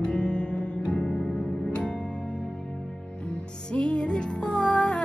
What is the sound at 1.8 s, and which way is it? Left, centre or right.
Music, left.